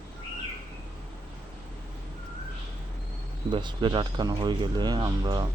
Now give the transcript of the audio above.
Base plate আটকানো হয়ে গেলে আমরা।